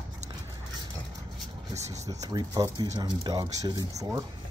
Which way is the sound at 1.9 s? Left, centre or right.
Centre.